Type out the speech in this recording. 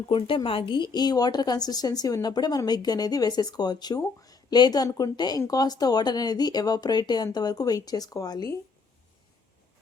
అనుకుంటే మ్యాగీ ఈ water consistency ఉన్నప్పుడే మనం ఎగ్ అనేది వేసేసుకోవచ్చు. లేదు అనుకుంటే ఇంకాస్త వాటర్ అనేది ఎవాపరేట్ అయ్యేంత వరకు వెయిట్ చేసుకోవాలి.